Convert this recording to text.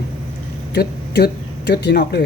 จุดที่น็อกเลย